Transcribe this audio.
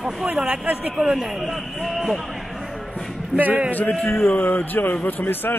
Franco est dans la crèche des colonels. Bon. Vous avez pu dire votre message.